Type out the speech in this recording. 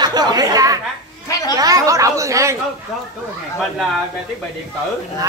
Khác báo động ngân hàng. Mình là về thiết bị điện tử.